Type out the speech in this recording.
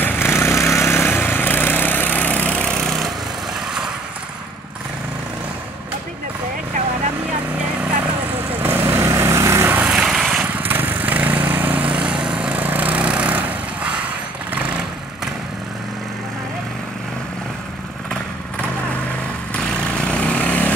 Papi, ¿me puede grabar a mí aquí el carro de José?